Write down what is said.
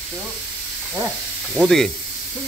འོ་དེ་གི།